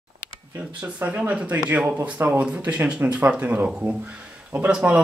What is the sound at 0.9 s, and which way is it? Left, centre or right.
Speech, right.